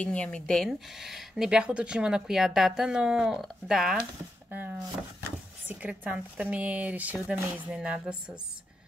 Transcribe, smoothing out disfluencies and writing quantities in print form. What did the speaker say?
Ми ден. Не бях уточнила на коя дата, но да, Secret Santa ми е решил да ме изненада с